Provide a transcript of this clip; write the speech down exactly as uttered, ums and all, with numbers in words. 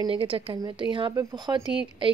के चक्कर में। तो यहाँ पे बहुत ही एक।